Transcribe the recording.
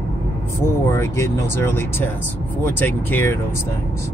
for getting those early tests, for taking care of those things.